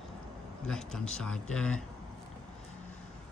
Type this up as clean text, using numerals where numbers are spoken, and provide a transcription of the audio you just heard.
Left hand side there.